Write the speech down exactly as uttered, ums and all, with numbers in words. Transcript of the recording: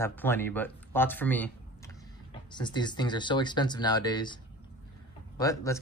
Have plenty, but lots for me, since these things are so expensive nowadays. But let's